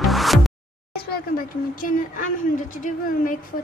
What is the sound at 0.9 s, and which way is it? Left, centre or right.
Speech, left.